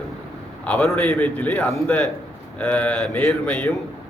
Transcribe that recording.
அவருடைய பேச்சிலே அந்த நேர்மையும்.